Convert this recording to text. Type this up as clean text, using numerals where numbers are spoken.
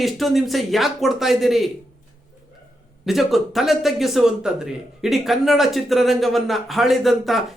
ಇಷ್ಟೊಂದು ಹಿಂಸೆ ಯಾಕೆ ಕೊಡ್ತಾ ಇದ್ದೀರಿ? ನಿಜಕ್ಕೂ ತಲೆ ತಗ್ಗಿಸುವಂಥದ್ರಿ. ಇಡೀ ಕನ್ನಡ ಚಿತ್ರರಂಗವನ್ನ ಆಳಿದಂಥ.